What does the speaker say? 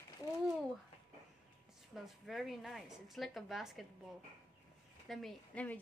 Ooh, it smells very nice. It's like a basketball. Let me.